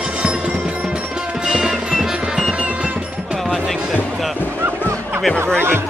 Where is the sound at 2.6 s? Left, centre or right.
Right.